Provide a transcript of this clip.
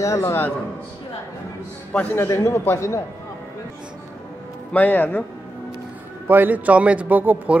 लगाएको छ। पसिना देख्नुभयो? पसिना माया हेर्नु, पहिले चमेच बोको फोहोर।